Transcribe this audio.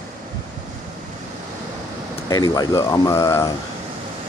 Anyway, look, I'm.